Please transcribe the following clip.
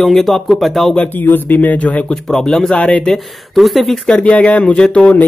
होंगे तो आपको पता होगा कि यूएसबी में जो है कुछ प्रॉब्लम्स आ रहे थे, तो उसे फिक्स कर दिया गया है। मुझे तो नहीं।